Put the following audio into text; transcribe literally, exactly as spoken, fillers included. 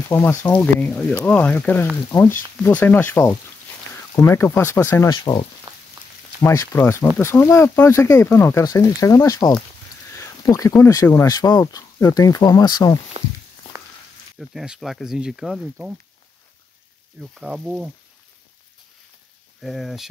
Informação a alguém. Ó, eu quero. Onde vou sair no asfalto? Como é que eu faço para sair no asfalto? Mais próximo. A pessoa, mas para onde você quer ir? Eu falo, não, eu quero sair, chegar no asfalto. Porque quando eu chego no asfalto, eu tenho informação. Eu tenho as placas indicando, então eu acabo é,